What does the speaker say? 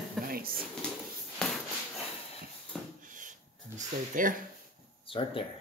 Nice. Can we start there? Start there.